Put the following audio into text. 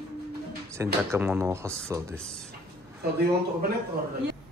洗濯物を干すそうです。 So do you want to open it or?